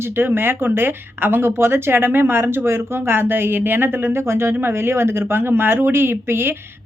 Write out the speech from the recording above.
மேற்கொண்டு அவங்க புதைச்ச இடமே மறைஞ்சு போயிருக்கும். அந்த எண்ணத்துலேருந்து கொஞ்சம் கொஞ்சமாக வெளியே வந்துக்கிருப்பாங்க. மறுபடியும் இப்பயே.